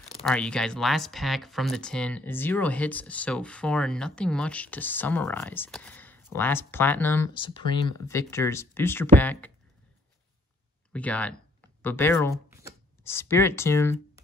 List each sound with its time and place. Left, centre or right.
0.2 s speech: centre
10.9 s speech: centre